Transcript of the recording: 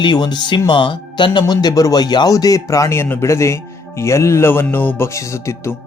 ಒಂದು ಸಿಂಹ ತನ್ನ ಮುಂದೆ ಬರುವ ಯಾವುದೇ ಪ್ರಾಣಿಯನ್ನು ಬಿಡದೆ ಎಲ್ಲವನ್ನೂ ಭಕ್ಷಿಸುತ್ತಿತ್ತು.